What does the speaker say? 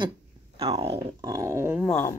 Oh, mama.